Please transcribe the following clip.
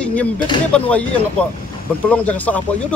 Ngim bit ne ban wai ïing hapoh ban pynlong jaka sah hapoh Ïewduh.